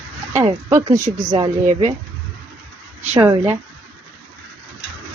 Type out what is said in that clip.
Evet, bakın şu güzelliğe bir. Şöyle.